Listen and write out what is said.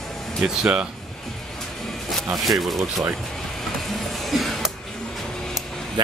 It's I'll show you what it looks like.